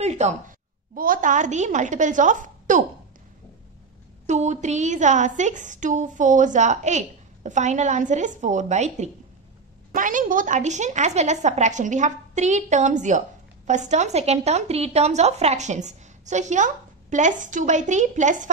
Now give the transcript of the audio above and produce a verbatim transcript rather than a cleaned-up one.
Term. Both are the multiples of two. two threes are six, two fours are eight. The final answer is four by three. Combining both addition as well as subtraction, we have three terms here. First term, second term, three terms of fractions. So here plus two by three plus